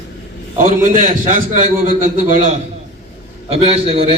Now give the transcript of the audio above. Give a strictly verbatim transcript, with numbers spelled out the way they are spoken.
ಅವ್ರ ಮುಂದೆ ಶಾಸಕರಾಗಿ ಹೋಗ್ಬೇಕಂತ ಬಹಳ ಅಭಿಲಾಷೆ.